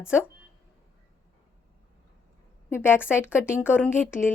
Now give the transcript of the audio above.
मी back side cutting करून घेतलेली.